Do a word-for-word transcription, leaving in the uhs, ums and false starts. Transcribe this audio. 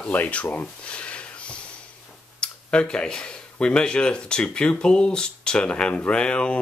Later on. Okay, we measure the two pupils, turn the hand round.